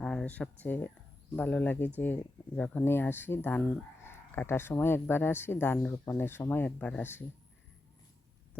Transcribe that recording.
আর সবচেয়ে ভালো লাগে যে যখনই আসি, ধান কাটার সময় একবার আসি, ধান রোপণের সময় একবার আসি।